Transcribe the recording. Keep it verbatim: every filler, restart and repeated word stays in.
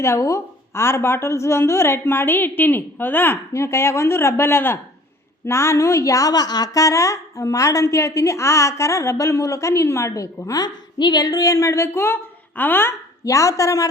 ಇದಾವು ಆರು ಬಾಟಲ್ಸ್ ಒಂದು ರೈಟ್ ಮಾಡಿ ಇಟ್ಟೀನಿ, ಹೌದಾ? ನಿನ್ನ ಕೈಯಾಗ ಒಂದು ರಬ್ಬಲ್ ಅದ. ನಾನು ಯಾವ ಆಕಾರ ಮಾಡಂತ ಹೇಳ್ತೀನಿ, ಆ ಆಕಾರ ರಬ್ಬಲ್ ಮೂಲಕ ನೀನು ಮಾಡಬೇಕು. ಹಾಂ, ನೀವೆಲ್ಲರೂ ಏನು ಮಾಡಬೇಕು? ಅವ ಯಾವ ಥರ.